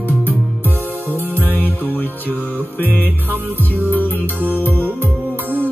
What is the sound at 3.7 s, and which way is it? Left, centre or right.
Music, left.